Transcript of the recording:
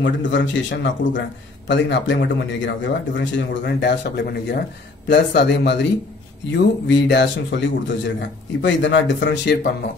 மட்டும் டிஃபரன்ஷியேஷன் நான் கொடுக்குறேன். இப்போதைக்கு நான் அப்ளை மட்டும் பண்ணி வைக்கிறேன். ஓகேவா? டிஃபரன்ஷியேஷன் கொடுக்குறேன், டேஷ் அப்ளை பண்ணி வைக்கிறேன். ப்ளஸ் அதே மாதிரி யூ வி டேஷ்னு சொல்லி கொடுத்து வச்சிருக்கேன். இப்போ இதை நான் டிஃபரன்ஷியேட் பண்ணணும்.